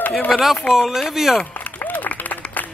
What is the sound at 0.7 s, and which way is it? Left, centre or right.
Speech, centre.